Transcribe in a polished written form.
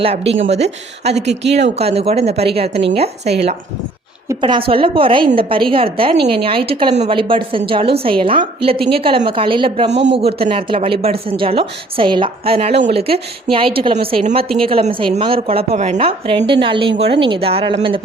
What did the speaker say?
அப்படிங்கும்போது அதுக்கு கீழே உட்காந்து கூட இந்த பரிகாரத்தை நீங்கள் செய்யலாம். இப்போ நான் சொல்ல போகிற இந்த பரிகாரத்தை நீங்கள் ஞாயிற்றுக்கிழமை வழிபாடு செஞ்சாலும் செய்யலாம், இல்லை திங்கக்கிழமை காலையில் பிரம்ம முகூர்த்த நேரத்தில் வழிபாடு செஞ்சாலும் செய்யலாம். அதனால் உங்களுக்கு ஞாயிற்றுக்கிழமை செய்யணுமா திங்கக்கிழமை செய்யணுமாங்கிற குழப்பம் வேண்டாம். 2 நாள்லேயும் கூட நீங்கள் தாராளமாக இந்த